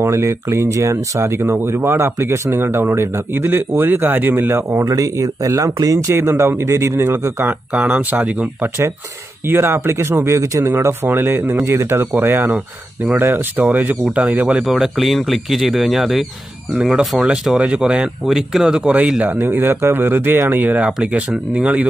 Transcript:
ഫോണിൽ ക്ലീൻ ചെയ്യാൻ സാധിക്കുന്ന ഒരുപാട് ആപ്ലിക്കേഷൻ നിങ്ങൾ ഡൗൺലോഡ് ചെയ്തിട്ടുണ്ടാകും. ഇതിൽ ഒരു കാര്യമില്ല, ഓൾറെഡി എല്ലാം ക്ലീൻ ചെയ്യുന്നുണ്ടാവും. ഇതേ രീതി നിങ്ങൾക്ക് കാണാൻ സാധിക്കും. പക്ഷേ ഈ ഒരു ആപ്ലിക്കേഷൻ ഉപയോഗിച്ച് നിങ്ങളുടെ ഫോണിൽ നിങ്ങൾ ചെയ്തിട്ട് അത് കുറയാനോ നിങ്ങളുടെ സ്റ്റോറേജ് കൂട്ടാനോ, ഇതേപോലെ ഇപ്പോൾ ഇവിടെ ക്ലീൻ ക്ലിക്ക് ചെയ്ത് കഴിഞ്ഞാൽ അത് നിങ്ങളുടെ ഫോണിലെ സ്റ്റോറേജ് കുറയാൻ ഒരിക്കലും അത് കുറയില്ല. ഇതൊക്കെ വെറുതെയാണ് ഈ ഒരു ആപ്ലിക്കേഷൻ. നിങ്ങൾ ഇത്.